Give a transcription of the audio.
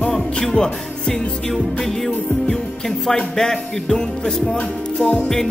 Or cure. Since you believe you can fight back, you don't respond for any.